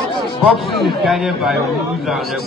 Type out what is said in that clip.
Boxing is guided by rules and regulations.